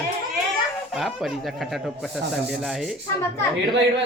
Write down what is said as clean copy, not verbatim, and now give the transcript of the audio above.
हा परीचा खटाटोप कसा चाललेला आहे.